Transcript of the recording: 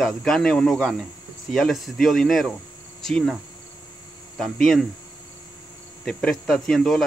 Gane o no gane. Si ya les dio dinero, China también te presta $100.